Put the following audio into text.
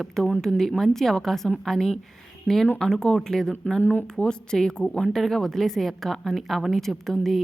చెప్తూ ఉంటుంది. మంచి అవకాశం అని నేను అనుకోవట్లేదు, నన్ను ఫోర్స్ చేయకు, ఒంటరిగా వదిలేసేయక్క అని అవని చెప్తుంది.